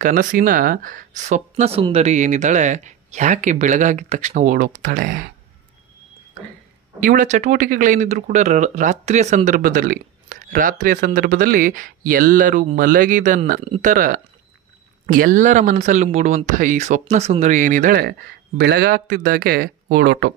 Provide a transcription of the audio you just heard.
ಕನಸಿನ ಸ್ವಪ್ನ ಸುಂದರಿ ಏನಿದ್ದಾಳೆ, ಯಾಕೆ ಬೆಳಗಾಗಿದ ತಕ್ಷಣ ಓಡೋಗ್ತಾಳೆ? ಇವಳ ಚಟುವಟಿಕೆಗಳೇನಿದ್ರು ಕೂಡ ರಾತ್ರಿಯ ಸಂದರ್ಭದಲ್ಲಿ ಎಲ್ಲರೂ ಮಲಗಿದ ನಂತರ ಎಲ್ಲರ ಮನಸ್ಸಲ್ಲಿ ಮೂಡುವಂತಹ ಈ ಸ್ವಪ್ನ ಸುಂದರಿ ಏನಿದ್ದಾಳೆ, ಬೆಳಗಾಗ್ತಿದ್ದಾಗೆ ಓಡೋಟೋಗ್ತಾಳೆ.